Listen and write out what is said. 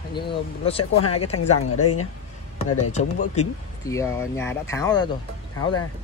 Nhưng nó sẽ có hai cái thanh rằng ở đây nhé, là để chống vỡ kính. Thì nhà đã tháo ra rồi, tháo ra.